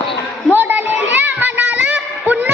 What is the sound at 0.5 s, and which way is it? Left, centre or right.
Children playing, right.